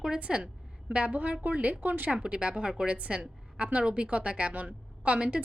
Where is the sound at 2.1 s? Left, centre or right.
Right.